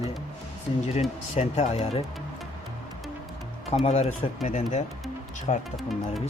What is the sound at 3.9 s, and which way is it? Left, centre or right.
Speech, left.